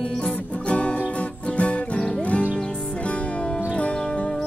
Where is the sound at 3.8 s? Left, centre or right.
Left.